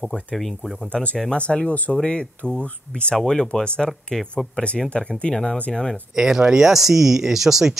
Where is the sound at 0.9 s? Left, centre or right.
Left.